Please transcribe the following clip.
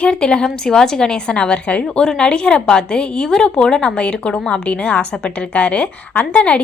நடிகர் திலகம் சிவாஜி கணேசன் அவர்கள் ஒரு நடிகரை பார்த்து இவரை போல நம்ம இருக்கணும் அப்படின்னு ஆசைப்பட்டிருக்காரு. அந்த